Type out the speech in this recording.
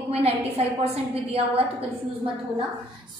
में 95% भी दिया हुआ है, तो कंफ्यूज मत होना।